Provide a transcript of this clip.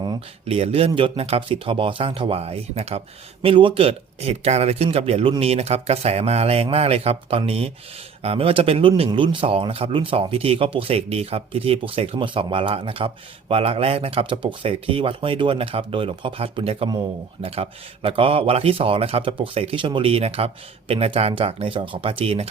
เหรียญเลื่อนยศนะครับสิทธบสร้างถวายนะครับ ไม่รู้ว่าเกิดเหตุการณ์อะไรขึ้นกับเหรียญรุ่นนี้นะครับ กระแสมาแรงมากเลยครับ ตอนนี้ ไม่ว่าจะเป็นรุ่น 1 รุ่น2นะครับรุ่น 2 พิธีก็ปลุกเสกดีครับพิธีปลุกเสกทั้งหมด 2 วาระนะครับ วาระแรกนะครับจะปลุกเสกที่วัดห้วยด้วนนะครับ โดยหลวงพ่อพัฒน์ปุญญกโมนะครับ แล้วก็วาระที่2นะครับจะปลุกเสกที่ชลบุรีนะครับ เป็นอาจารย์จากในส่วนของปาจีนนะ